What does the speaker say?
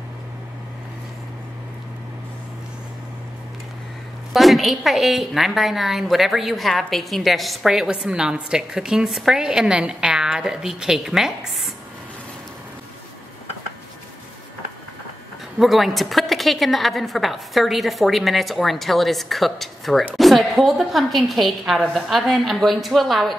About an 8x8, 9x9, whatever you have, baking dish, spray it with some nonstick cooking spray and then add the cake mix. We're going to put the cake in the oven for about 30 to 40 minutes or until it is cooked through. So I pulled the pumpkin cake out of the oven. I'm going to allow it